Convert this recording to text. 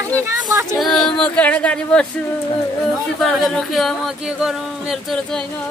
म काँडा गाडी बस्छु, पिपलको रुख, म के गरौँ, मेरो छोरो छैन।